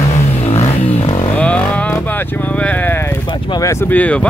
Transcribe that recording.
Ó, Batman velho subiu.